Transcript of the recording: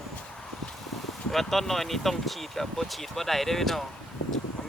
แต่ว่าต้นน้อยนี่ต้องฉีดครับ บ่ฉีดบ่ได้เด้อพี่น้อง